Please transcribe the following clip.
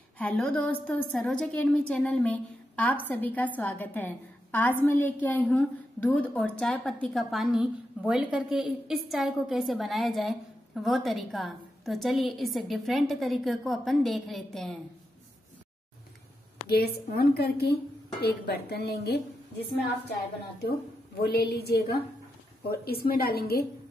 Hello दोस्तों, Saroj academy channel में आप सभी का स्वागत है। आज मैं लेके आई हूँ दूध और चाय पत्ती का पानी बॉईल करके इस चाय को कैसे बनाया जाए वो तरीका। तो चलिए इस डिफरेंट तरीके को अपन देख लेते हैं। गैस ऑन करके एक बर्तन लेंगे जिसमें आप चाय बनाते हो वो ले लीजिएगा और इसमें डालेंगे।